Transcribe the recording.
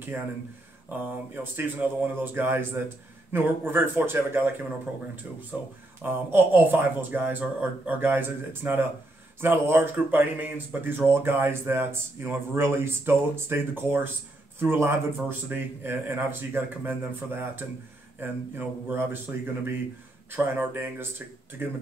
Can. And, you know, Steve's another one of those guys that, you know, we're very fortunate to have a guy like him in our program too. So all five of those guys are guys. It's not a large group by any means, but these are all guys that, you know, have really stayed the course through a lot of adversity, and obviously you got to commend them for that. And you know, we're obviously going to be trying our dangest to get them.